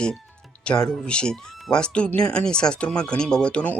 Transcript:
ઝાડુ વિશે વાસ્તુ વિજ્ઞાન અને શાસ્ત્રોમાં ઘણી બાબતોનો.